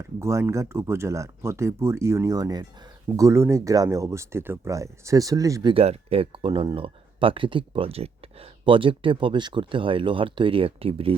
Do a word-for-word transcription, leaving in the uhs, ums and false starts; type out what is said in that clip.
গোয়াইনঘাট উপজেলার ফতেপুর ইউনিয়নের গুলনী গ্রামে অবস্থিত প্রায় ছেচল্লিশ বিঘার এক অনন্য প্রাকৃতিক প্রজেক্ট। প্রজেক্টে প্রবেশ করতে হয় লোহার তৈরি একটি ব্রিজ।